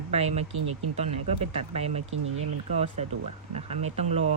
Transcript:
ใบมากินอยากกินตอนไหนก็ไปตัดใบมากินอย่างเงี้ยมันก็สะดวกนะคะ ไม่ต้องรอ